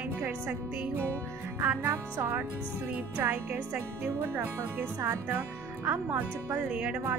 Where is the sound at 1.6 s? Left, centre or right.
Right.